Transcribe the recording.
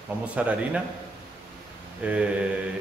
Vamos a usar harina.